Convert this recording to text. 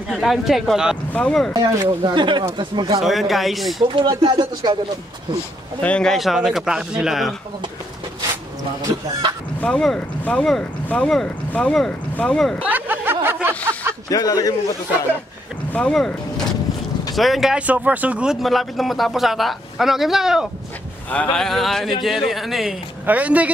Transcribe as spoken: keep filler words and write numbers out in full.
Time check. Power. Ayan, oh, gagano ka. Tapos magkakaroon. So yun guys. Bubulag tayo, tapos gagano. So yun guys, uh, nagka-practice sila. Power, power, power, power, power. Yan, lalagay mo ba ito sa ano? Power. So yun guys, so far so good. Malapit na matapos ata. Ano, game tayo? Ay, ay, ay, ni Jerry, ano eh. Okay, hindi.